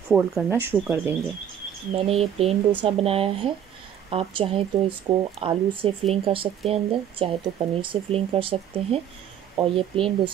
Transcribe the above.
Fold करना शुरू कर देंगे। मैंने ये प्लेन डोसा बनाया है, आप चाहें तो इसको आलू से फिलिंग कर सकते हैं अंदर, चाहे तो पनीर से फिलिंग कर सकते हैं। और ये प्लेन डोसा।